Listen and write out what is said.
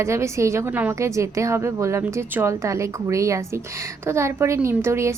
যাবে, সেই যখন আমাকে যেতে হবে, বললাম যে চল তাহলে ঘুরেই আসি। তো তারপরে নিমতৌড়ি।